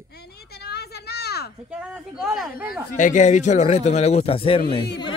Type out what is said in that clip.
Venite, no vas a hacer nada. Se quedan $5, venga. Es que el bicho los retos no le gusta hacerme.